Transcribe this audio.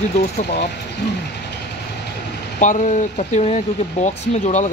जी दोस्तों, आप पर कटे हुए हैं क्योंकि बॉक्स में जोड़ा लगा।